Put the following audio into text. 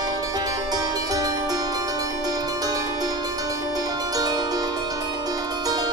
(no speech)